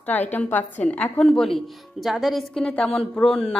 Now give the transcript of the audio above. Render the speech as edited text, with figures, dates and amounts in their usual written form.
Item পাচ্ছেন। এখন বলি, যাদের স্কিনে তেমন ব্রণ।